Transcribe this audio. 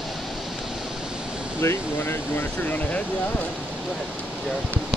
Lee, you wanna shoot on ahead? Yeah, all right. Go ahead. Yeah.